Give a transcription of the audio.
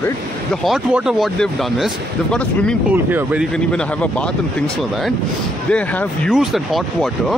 The hot water, what they've done is, they've got a swimming pool here where you can even have a bath and things like that. They have used that hot water.